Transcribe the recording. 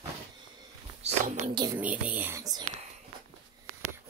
Someone give me the answer.